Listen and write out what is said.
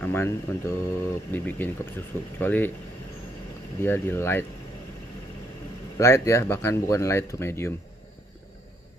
Aman untuk dibikin kopi susu, kecuali dia di light light ya, bahkan bukan light to medium.